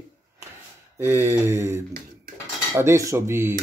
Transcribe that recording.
E adesso vi